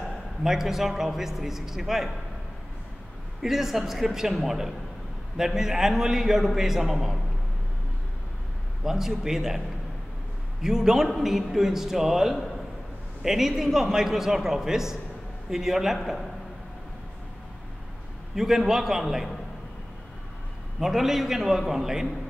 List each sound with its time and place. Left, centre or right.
0.4 s a man's voice: centre
3.4 s a man's voice: centre
8.8 s a man's voice: centre
10.6 s a man's voice: centre
18.3 s a man's voice: centre
20.8 s a man's voice: centre